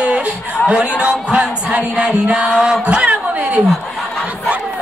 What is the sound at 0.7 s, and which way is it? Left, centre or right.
Speech, centre.